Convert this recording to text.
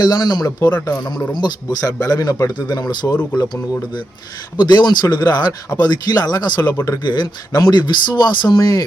தானே நம்மளை போராட்டம், நம்மளை ரொம்ப பலவீனப்படுத்துது, நம்மளை சோர்வுக்குள்ளே கொண்டு போடுது. அப்போ தேவன் சொல்லுகிறார், அப்போ அது கீழே அழகாக சொல்லப்பட்டிருக்கு, நம்முடைய விசுவாசமே.